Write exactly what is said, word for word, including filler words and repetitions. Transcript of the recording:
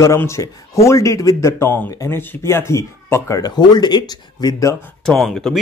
ગરમ છે. Hold it with the tong. એને ચીપિયાથી પકડ. Hold it with the tong. તો.